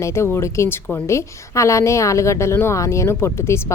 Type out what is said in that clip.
అయితే ఉడికించుకోండి. అలానే ఆలుగడ్డలను ఆనియన్ పొట్టు తీసి.